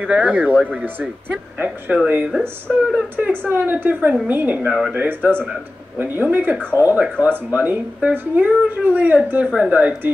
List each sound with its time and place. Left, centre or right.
0.0 s speech: centre